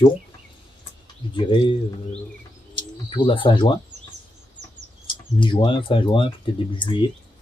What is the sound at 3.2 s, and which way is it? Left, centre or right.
Speech, left.